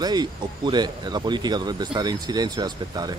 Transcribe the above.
Lei oppure la politica dovrebbe stare in silenzio e aspettare?